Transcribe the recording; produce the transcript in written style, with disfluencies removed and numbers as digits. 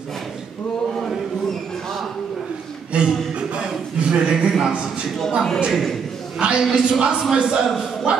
Hey, ngivele ngingazi Thixo kwakutheni. I need to ask myself, what